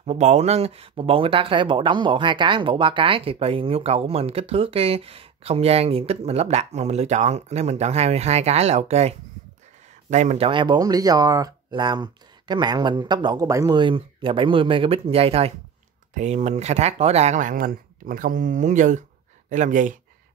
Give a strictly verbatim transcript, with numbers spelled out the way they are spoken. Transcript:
Một bộ nó một bộ người ta có thể bộ đóng bộ hai cái, một bộ ba cái, thì tùy nhu cầu của mình, kích thước cái không gian diện tích mình lắp đặt mà mình lựa chọn. Nếu mình chọn hai hai cái là ok. Đây mình chọn e bốn, lý do làm cái mạng mình tốc độ của bảy mươi và bảy mươi megabit một giây thôi, thì mình khai thác tối đa cái mạng mình, mình không muốn dư để làm gì.